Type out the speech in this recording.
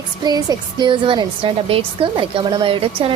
Express exclusive and instant அப்டேட்ஸ்க்கு மறக்காம நம்ம YouTube channel.